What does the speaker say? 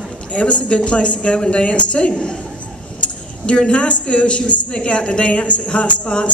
It was a good place to go and dance too. During high school, she would sneak out to dance at hot spots.